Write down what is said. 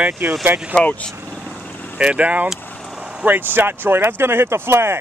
Thank you. Thank you, Coach. Head down. Great shot, Troy. That's going to hit the flag.